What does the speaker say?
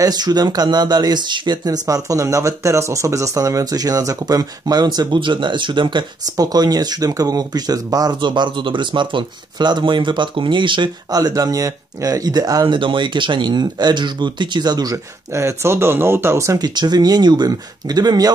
S7 nadal jest świetnym smartfonem. Nawet teraz osoby zastanawiające się nad zakupem, mające budżet na S7, spokojnie S7 mogą kupić. To jest bardzo, bardzo dobry smartfon. Flat w moim wypadku mniejszy, ale dla mnie idealny do mojej kieszeni. Edge już był tyci za duży. Co do Note'a 8, czy wymieniłbym? Gdybym miał